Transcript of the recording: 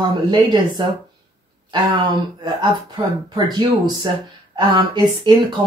Ladies have produced is income.